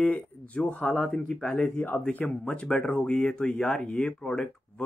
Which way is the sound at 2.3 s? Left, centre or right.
Left.